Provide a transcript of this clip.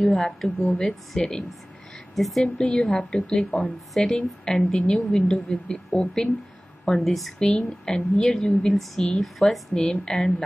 You have to go with settings. Just simply you have to click on settings and the new window will be open on the screen, and here you will see first name and